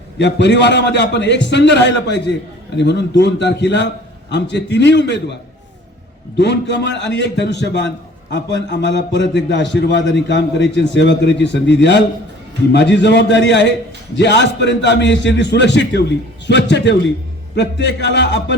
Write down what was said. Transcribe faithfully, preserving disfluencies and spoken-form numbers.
या परिवारामध्ये आपण एक संघ राहिलं पाहिजे. आणि म्हणून दोन तारखेला आमचे तिन्ही उमेदवार, दोन कमळ आणि एक धनुष्यबाण, आपण आम्हाला परत एकदा आशीर्वाद आणि काम करायची आणि सेवा करायची संधी द्याल, ही माझी जबाबदारी आहे. जे आजपर्यंत आम्ही हे शिर्डी सुरक्षित ठेवली, स्वच्छ ठेवली, प्रत्येकाला आपण.